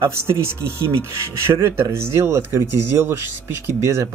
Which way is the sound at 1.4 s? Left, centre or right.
Right.